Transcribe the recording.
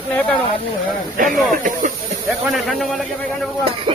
91, 96, 196 માં લખી ભાઈ ગાંડો ભગવાન.